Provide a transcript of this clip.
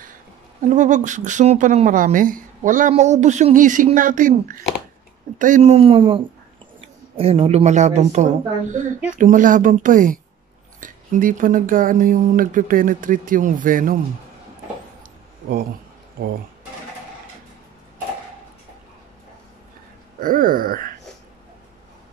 Ano ba gusto mo pa ng marami? Wala, maubos yung hising natin. Antayin mo, mama. Ayun oh, lumalaban pa oh. Lumalaban pa eh. Hindi pa nag-ano yung nagpe-penetrate yung venom. Oh, oh. Err.